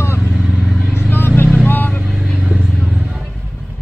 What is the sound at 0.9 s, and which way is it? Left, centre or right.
Vehicle, left.